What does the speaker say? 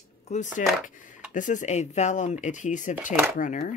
Glue stick. This is a vellum adhesive tape runner.